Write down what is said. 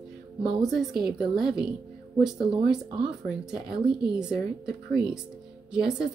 Moses gave the levy, which the Lord's offering, to Eleazar the priest, just as